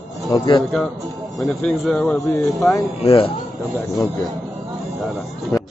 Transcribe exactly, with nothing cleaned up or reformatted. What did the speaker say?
Okay. When the things uh, will be fine, Yeah. come back. Okay. יאללה.